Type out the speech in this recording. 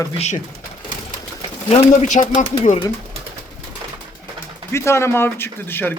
Dişi. Yanında bir çakmaklı gördüm. Bir tane mavi çıktı dışarı.